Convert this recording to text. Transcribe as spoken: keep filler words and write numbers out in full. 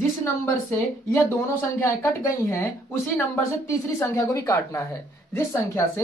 जिस नंबर से यह दोनों संख्याएं कट गई हैं उसी नंबर से तीसरी संख्या को भी काटना है। जिस संख्या से।